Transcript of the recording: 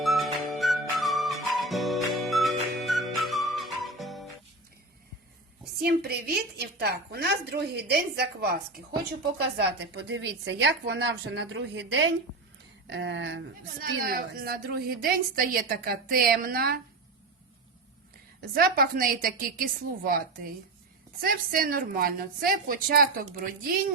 Всім привіт! І так, у нас другий день закваски. Хочу показати, подивіться, як вона вже на другий день спінилась. На другий день стає така темна. Запах в неї такий кислуватий. Це все нормально. Це початок бродіння.